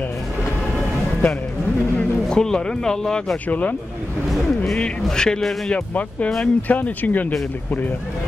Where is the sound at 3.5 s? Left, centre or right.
Left.